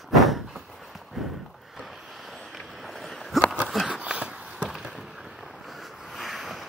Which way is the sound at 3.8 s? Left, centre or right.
Right.